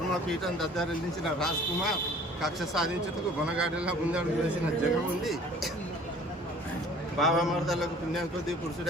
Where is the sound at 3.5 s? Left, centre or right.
Centre.